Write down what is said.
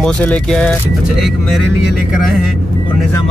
समोसे लेके आया है। अच्छा, एक मेरे लिए लेकर आए हैं और निज़ाम।